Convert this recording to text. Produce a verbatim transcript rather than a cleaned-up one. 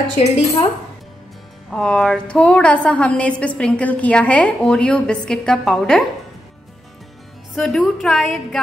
Chilled ही था। और थोड़ा सा हमने इस पे स्प्रिंकल किया है ओरियो बिस्किट का powder. So do try it.